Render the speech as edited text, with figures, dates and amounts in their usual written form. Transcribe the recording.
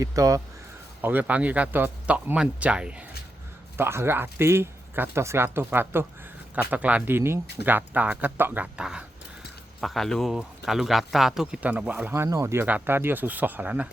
Kito ore panggil kato tok มั่นใจ, tok harak hati kato 100% kato keladi ni gata ke tok gata. Pah kalu gata tu kito nok buat belah mano, dio gata dio susoh lah nah.